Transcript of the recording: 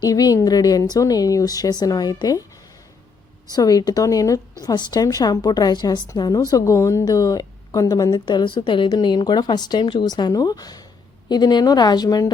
ఇవి ఇంగ్రీడియంట్స్ నేను యూస్ చేసిన అయితే. సో వీటితో నేను first time shampoo try చేస్తున్నాను. సో గోంద్ కొంతమందికి తెలుసు, తెలీదు. నేను కూడా ఫస్ట్ టైం చూశాను. ఇది నేను రాజమండ్రి.